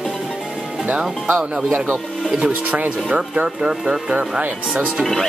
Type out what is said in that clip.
No? Oh, no, we gotta go into his transit. Derp, derp, derp, derp, derp. I am so stupid right